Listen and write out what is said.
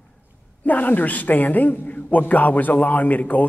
Not understanding what God was allowing me to go